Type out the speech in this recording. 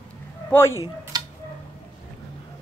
Polly.